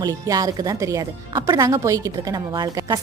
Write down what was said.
மொழி யாருக்கு தான் தெரியாது. அப்படிதாங்க போய்கிட்டு இருக்கு நம்ம வாழ்க்கை.